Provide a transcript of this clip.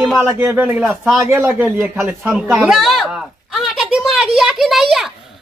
लगेबे ने गेला, सागे लगेलिए खाली छमका। अहाँ के दिमाग या कि नहीं या?